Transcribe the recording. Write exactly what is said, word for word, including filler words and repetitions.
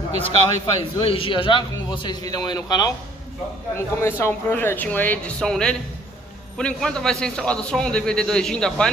Esse carro aí faz dois dias já, como vocês viram aí no canal. Vamos começar um projetinho aí de som nele. Por enquanto vai ser instalado só um D V D dois D I N da Pioneer.